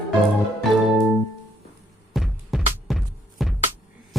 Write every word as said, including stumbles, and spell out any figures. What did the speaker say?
(no speech)